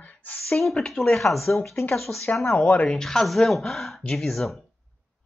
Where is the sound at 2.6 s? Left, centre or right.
Left.